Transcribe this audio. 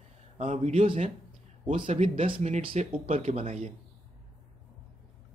Videos हैं वो सभी 10 मिनट से ऊपर के बनाइए।